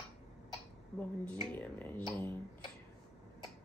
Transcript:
Bom dia, minha gente.